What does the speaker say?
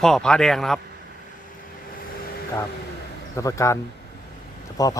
พ่อผาแดงนะครับ กราบ นมัสการ เจ้าพ่อผ